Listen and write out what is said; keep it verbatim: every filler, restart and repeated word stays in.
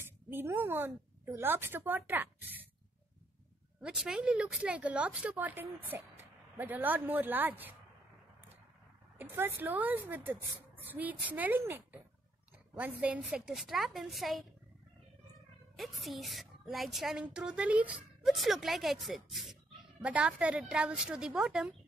We move on to lobster pot traps, which mainly looks like a lobster pot insect, but a lot more large. It first lowers with its sweet smelling nectar. Once the insect is trapped inside, it sees light shining through the leaves, which look like exits. But after it travels to the bottom,